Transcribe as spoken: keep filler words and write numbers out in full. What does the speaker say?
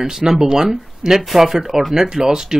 Number one, net profit or net loss.